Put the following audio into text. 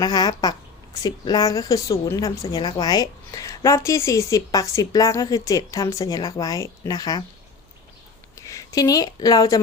นะคะ ปัก 10 ล่างก็คือ 0ทำสัญลักษณ์ไว้ รอบที่ 40 ปัก 10 ล่างก็คือ 7ทำสัญลักษณ์ไว้นะคะ ทีนี้เราจะ